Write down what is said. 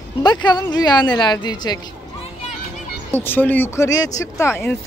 Bakalım Rüya neler diyecek. Şöyle yukarıya çık da.